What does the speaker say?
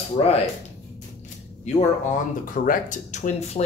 Right. You are on the correct Twinflame.